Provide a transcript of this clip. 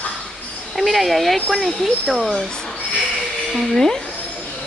Ay, mira, ahí hay conejitos. A ver.